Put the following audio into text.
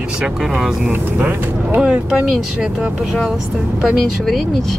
И всяко разно, да? Ой, поменьше этого, пожалуйста. Поменьше вредничай.